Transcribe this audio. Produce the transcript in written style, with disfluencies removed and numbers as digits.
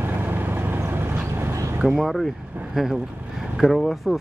Комары, кровососы.